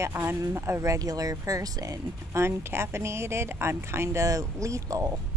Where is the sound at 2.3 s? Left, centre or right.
Right.